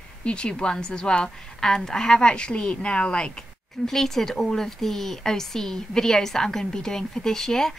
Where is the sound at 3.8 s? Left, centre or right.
Centre.